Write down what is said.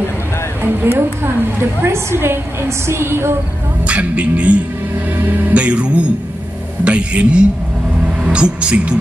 And welcome the President and CEO. แผ่นดินนี้ ได้รู้ ได้เห็น ทุกสิ่งทุก